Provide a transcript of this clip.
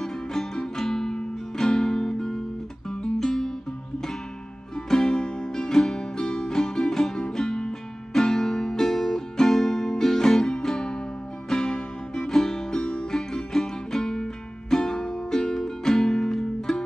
(no speech)